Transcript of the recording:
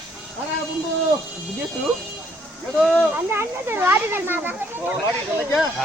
আরে বন্ধু। গেছু। গেদো। ও, লাড়ি লাগিয়া।